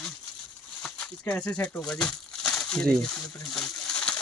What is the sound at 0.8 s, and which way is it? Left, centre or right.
Speech, centre.